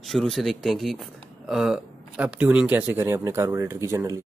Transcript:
शुरू से देखते हैं कि आप ट्यूनिंग कैसे करें अपने कार्बोरेटर की जनरली।